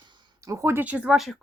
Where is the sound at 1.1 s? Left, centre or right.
Centre.